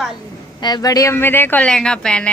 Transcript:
बड़ी अम्मी देखो लहंगा पहने।